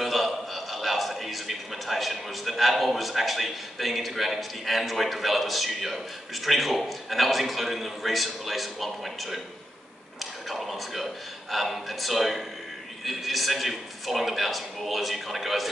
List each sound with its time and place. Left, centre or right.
0.0 s a man's voice: centre
10.5 s a man's voice: centre